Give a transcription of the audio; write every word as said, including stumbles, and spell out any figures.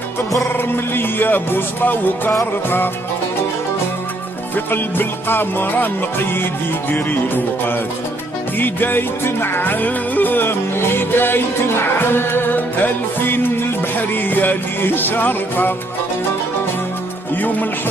قبر مليا بوصلة وكارطة، في قلب القمرة مقيد يقري لوقات. إيداي تنعم إيداي تنعم، ألفين البحرية ليه شرطة. يوم.